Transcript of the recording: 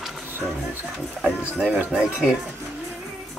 So, jetzt kommt alles rein, was reingeht.